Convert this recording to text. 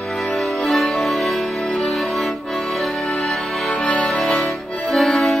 (no speech)